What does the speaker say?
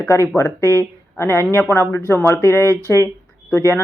સરકારી ભરતી અને અન્ય પણ અપડેટ્સો મળતી રહે છે. તો ચેનલ.